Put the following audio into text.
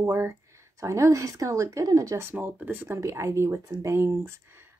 So I know that it's going to look good in a Just Mold, but this is going to be Ivy with some bangs.